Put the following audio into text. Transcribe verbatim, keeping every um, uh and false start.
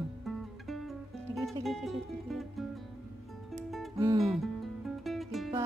Saglit, saglit, saglit, saglit. Hmm. Diba?